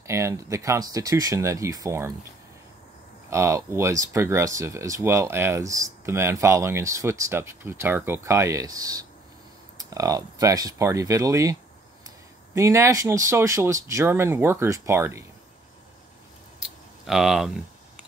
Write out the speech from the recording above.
And the constitution that he formed was progressive, as well as the man following in his footsteps, Plutarco Calles. Fascist Party of Italy, the National Socialist German Workers' Party.